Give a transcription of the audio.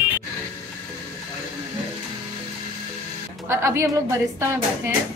और अभी हम लोग बरिस्ता में बैठे हैं।